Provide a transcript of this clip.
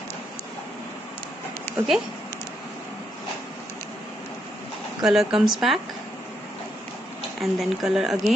Okay, color comes back and then color again.